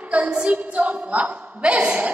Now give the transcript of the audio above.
Consists of a vessel.